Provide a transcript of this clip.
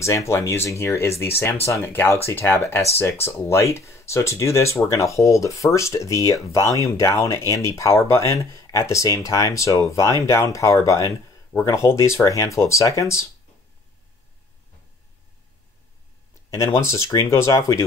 Example I'm using here is the Samsung Galaxy Tab S6 Lite. So to do this, we're going to hold first the volume down and the power button at the same time. So volume down, power button. We're going to hold these for a handful of seconds. And then once the screen goes off, we do